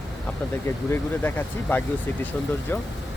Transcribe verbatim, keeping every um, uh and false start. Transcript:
আপনাদেরকে ঘুরে ঘুরে দেখাচ্ছি বাগিও সিটি সৌন্দর্য।